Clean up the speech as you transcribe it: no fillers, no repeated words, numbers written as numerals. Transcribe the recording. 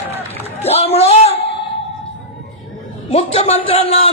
त्यामुळं मुख्यमंत्र्यांना.